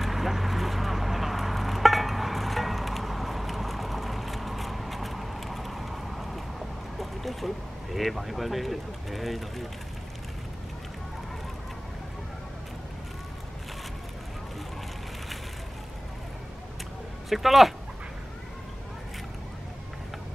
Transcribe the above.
一二三啊嘛！哇，好多水。買鬼呢？呢度呢度。食得啦。